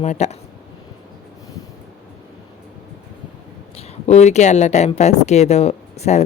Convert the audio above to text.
ఊరికే అలా టైంపాస్కి ఏదో సరదా.